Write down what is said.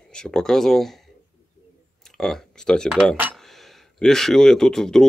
Все показывал. А, кстати, да. Решил я тут вдруг.